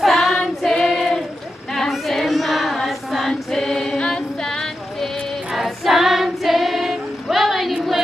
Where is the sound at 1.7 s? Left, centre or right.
Centre.